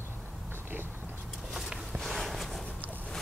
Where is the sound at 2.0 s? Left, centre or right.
Centre.